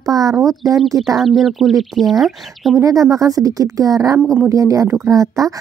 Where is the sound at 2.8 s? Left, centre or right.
Right.